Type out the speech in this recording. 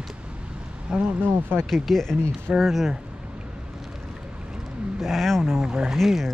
I don't know if I could get any further down over here.